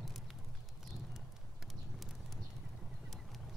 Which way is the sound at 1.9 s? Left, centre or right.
Centre.